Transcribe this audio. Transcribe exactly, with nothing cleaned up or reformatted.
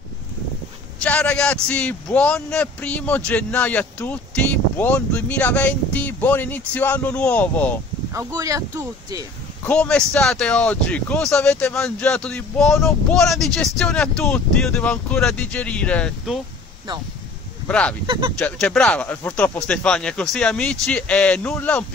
Ciao ragazzi, buon primo gennaio a tutti, buon duemilaventi, buon inizio anno nuovo. Auguri a tutti. Come state oggi? Cosa avete mangiato di buono? Buona digestione a tutti, io devo ancora digerire. Tu? No. Bravi, cioè, cioè brava, purtroppo Stefania è così, amici, e nulla, un